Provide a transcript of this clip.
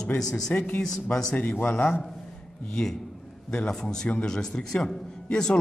Veces x va a ser igual a y de la función de restricción. Y eso